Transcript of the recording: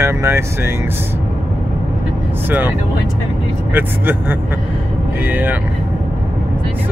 Have nice things. So the one time you it's the yeah.